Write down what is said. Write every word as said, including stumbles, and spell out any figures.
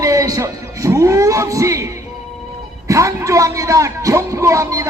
대해서 수없이 강조합니다. 경고합니다.